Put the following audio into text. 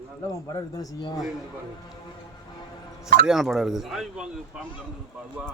படம் தானே செய்யும். சரியான படம் இருக்குது. பாம்பு.